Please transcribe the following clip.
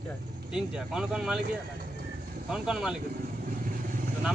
তিনটা। কোন কোন মালিকের? কোন কোন মালিকের? তো নাম?